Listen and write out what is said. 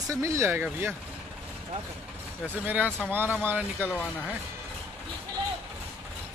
से मिल जाएगा भैया? वैसे मेरे यहाँ सामान वामान निकलवाना है।